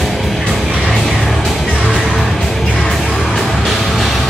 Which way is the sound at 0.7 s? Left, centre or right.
Right.